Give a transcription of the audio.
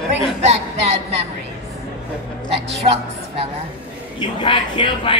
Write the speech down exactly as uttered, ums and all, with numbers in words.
Brings back bad memories. That Trunks fella. You got killed by